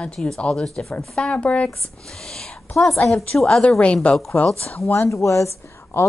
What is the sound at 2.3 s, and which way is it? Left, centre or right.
A woman's voice, centre.